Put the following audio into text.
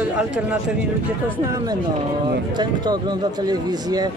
Alternatywni ludzie to znamy, no. Ten, kto ogląda telewizję,